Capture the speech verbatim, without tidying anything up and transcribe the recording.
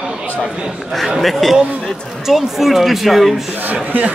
Nee. Tom, Tom Food Reviews.